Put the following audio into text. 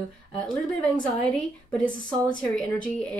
A little bit of anxiety, but it's a solitary energy.